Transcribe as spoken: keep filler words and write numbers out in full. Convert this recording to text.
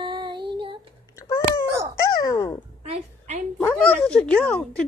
Up. Bye. Oh. I, I'm still not gonna go.